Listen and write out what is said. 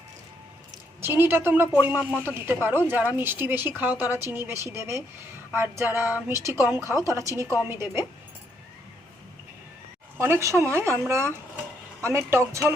চিনিটা তোমরা পরিমাপ মতো দিতে পারো। যারা মিষ্টি বেশি খাও তারা চিনি বেশি দেবে, আর যারা মিষ্টি কম খাও তারা চিনি কমই দেবে। অনেক সময় আমরা আমের টক ঝাল।